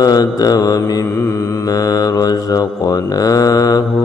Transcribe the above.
ومما رزقناهم.